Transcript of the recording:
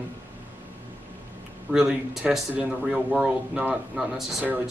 Really tested in the real world, not necessarily.